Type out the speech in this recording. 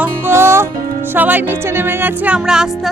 সবাই নিচে নেমে গেছে, আমরা আস্তে।